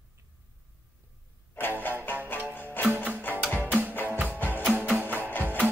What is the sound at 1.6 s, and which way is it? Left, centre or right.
Music, left.